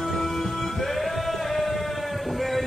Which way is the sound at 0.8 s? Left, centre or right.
Centre.